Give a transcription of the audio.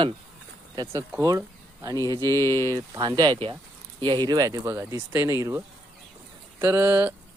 त्याचं खोड आणि हे जे फांद्या आहेत या या हिरव्या आहेत, हे बघा, दिसतंय ना हिरवं. तर.